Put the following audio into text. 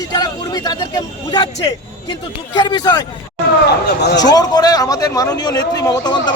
যারা কর্মী তাদেরকে বুঝাচ্ছে, কিন্তু দুঃখের বিষয় জোর করে আমাদের মাননীয় নেত্রী মমতা।